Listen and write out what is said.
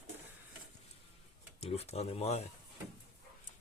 Люфта немає.